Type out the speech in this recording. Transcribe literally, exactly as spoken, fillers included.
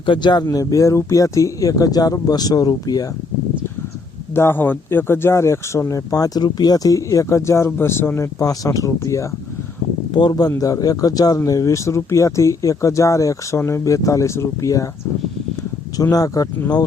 એક હજાર ને બે રૂપિયાથી એક હજાર બસો રૂપિયા. દાહોદ એક હજાર એકસો ને પાંચ રૂપિયાથી એક હજાર બસો ને પાસઠ રૂપિયા. પોરબંદર એક હજાર ને વીસ રૂપિયાથી એક હજાર એકસો ને બેતાલીસ રૂપિયા. જુનાગઢ નવ.